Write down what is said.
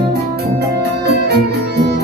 (no speech)